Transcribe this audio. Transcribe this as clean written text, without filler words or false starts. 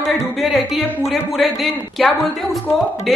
में डूबे रहती है पूरे पूरे दिन। क्या बोलते हैं उसको?